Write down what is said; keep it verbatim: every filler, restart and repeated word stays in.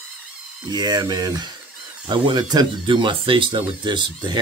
Yeah, man. I wouldn't attempt to do my face though with this. The hair.